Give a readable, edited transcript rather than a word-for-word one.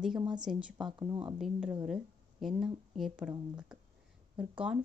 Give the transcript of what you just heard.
அதிகமாக செஞ்சு பார்க்கணும் அப்படின்ற ஒரு எண்ணம் ஏற்படும் அவங்களுக்கு. ஒரு.